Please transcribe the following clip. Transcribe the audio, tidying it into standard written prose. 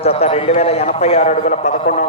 జత 2086 అడుగుల 11.